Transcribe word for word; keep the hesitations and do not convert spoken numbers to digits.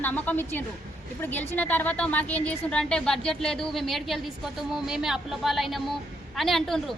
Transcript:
నమ్మకం ఇచ్చిండ్రు. ఇప్పుడు గెలిచిన తర్వాత మాకేం చేసిండ్రు అంటే బడ్జెట్ లేదు, మేము ఏడికెళ్ళి తీసుకొస్తాము, మేమే అప్పుల పాలైనాము అని అంటుండ్రు.